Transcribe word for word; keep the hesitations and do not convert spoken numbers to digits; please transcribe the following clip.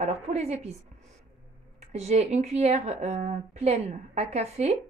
Alors pour les épices, j'ai une cuillère euh, pleine à café.